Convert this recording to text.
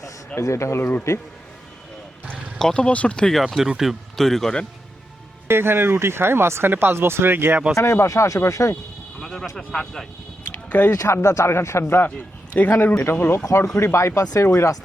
এই যে এটা হলো রুটি। কত বছর থেকে আপনি রুটি তৈরি করেন? এখানে রুটি খাই, মাঝখানে 5 বছরের গ্যাপ আছে। এখানে বাসা আশেপাশে? আমাদের বাসা সাতটায়। এই সারদা, চারঘাট সারদা। এখানে এটা হলো খড়খড়ি বাইপাসের ওই রাস্তা।